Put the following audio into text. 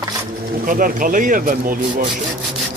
Bu kadar kalın yerden mi oluyor bu aşı?